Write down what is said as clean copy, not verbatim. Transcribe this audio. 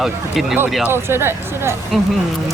กินอยู่เดียว โอ้ช่วยด้วยช่วยด้วย อื้อหือ